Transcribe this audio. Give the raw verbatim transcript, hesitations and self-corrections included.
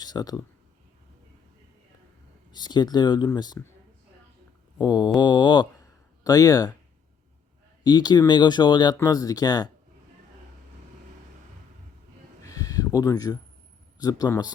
Atalım. İskeletleri öldürmesin. Oho dayı. İyi ki bir mega şövalye atmaz dedik he. Oduncu. Zıplamasın.